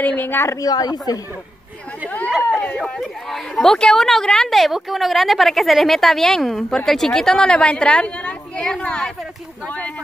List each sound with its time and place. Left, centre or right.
0.0 s a woman's voice: left
0.5 s a woman's voice: left
2.0 s a sound: centre
3.0 s a woman's voice: centre